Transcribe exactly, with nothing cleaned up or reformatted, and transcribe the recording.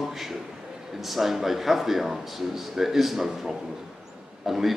Function in saying they have the answers, there is no problem, and leave.